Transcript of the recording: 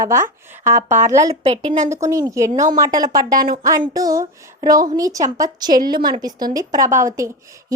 ఆ పార్లర్లు పెట్టినందుకు నేను ఎన్నో మాటలు పడ్డాను అంటూ రోహిణి చెంప చెల్లు అనిపిస్తుంది ప్రభావతి.